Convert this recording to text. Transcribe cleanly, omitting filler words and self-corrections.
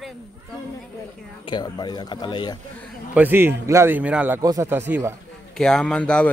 Qué barbaridad, Cataleya. Pues sí, Gladys, mira, la cosa está así, va. Que ha mandado.